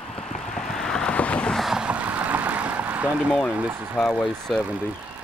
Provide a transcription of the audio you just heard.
Sunday morning, this is Highway 70.